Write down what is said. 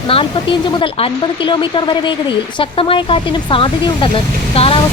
45 മുതൽ 50 കിലോമീറ്റർ വരെ വേഗതയിൽ ശക്തമായ കാറ്റിനും സാധ്യതയുണ്ടെന്ന് കാലാവസ്ഥാ.